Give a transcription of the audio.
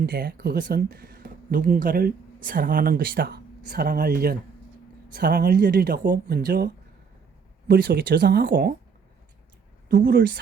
그것은 누군가를 사랑하는 것이다. 사랑할 연, 사랑할 연이라고 먼저 머릿속에 저장하고 누구를